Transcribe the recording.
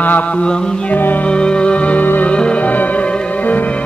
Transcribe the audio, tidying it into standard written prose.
Phương nhớ.